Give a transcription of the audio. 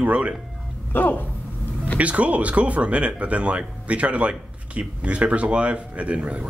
Wrote it. Oh. It was cool. It was cool for a minute, but then like they tried to like keep newspapers alive. It didn't really work.